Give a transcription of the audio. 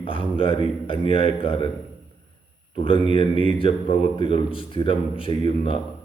അഹങ്കാരി, അന്യായക്കാരൻ തുടങ്ങിയ നീചപ്രവൃത്തികൾ സ്ഥിരം ചെയ്യുന്ന.